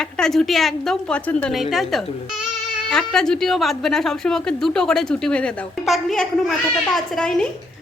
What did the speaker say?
একটা ঝুটি একদম পছন্দ নেই, তাই তো? একটা ঝুটিও বাঁধবে না, সবসময় ওকে দুটো করে ঝুটি বেঁধে দাও। পাগলি এখনো মাথাটা আঁচড়ায়নি।